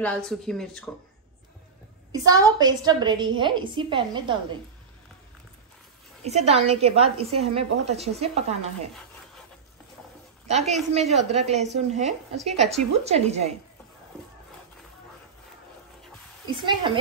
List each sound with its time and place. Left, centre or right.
0.0 s speech: centre
2.2 s a woman's voice: centre
6.2 s a woman's voice: centre
10.9 s a woman's voice: centre
16.4 s a woman's voice: centre